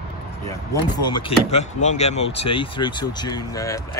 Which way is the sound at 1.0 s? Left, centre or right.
Centre.